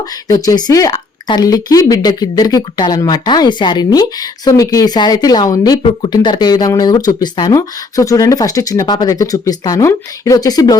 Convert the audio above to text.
ఇది వచ్చేసి తల్లికి బిడ్డకి ఇద్దరికి కుట్టాలన్నమాట ఈ శారీని. సో మీకు ఈ శారీ అయితే ఇలా ఉంది. ఇప్పుడు కుట్టిన తర్వాత ఏ విధంగా ఉన్నది కూడా చూపిస్తాను. సో చూడండి, ఫస్ట్ చిన్న పాపదైతే చూపిస్తాను. ఇది వచ్చేసి బ్లౌజ్.